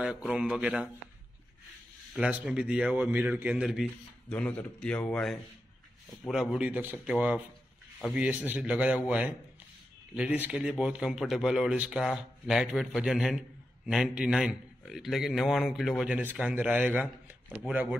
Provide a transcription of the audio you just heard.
है, क्रोम वगैरह ग्लास में भी दिया हुआ है, मिरर के अंदर भी दोनों तरफ दिया हुआ है। और पूरा बॉडी देख सकते हो आप, अभी ऐसे लगाया हुआ है। लेडीज़ के लिए बहुत कंफर्टेबल। और इसका लाइट वेट वजन है 99, लेकिन 99 किलो वजन इसका अंदर आएगा। और पूरा बॉडी।